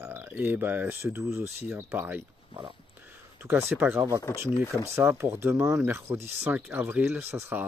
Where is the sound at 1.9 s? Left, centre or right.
Right.